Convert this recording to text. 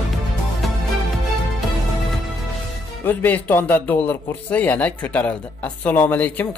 O'zbekistonda dollar kursi yana ko'tarildi. Assalomu alaykum.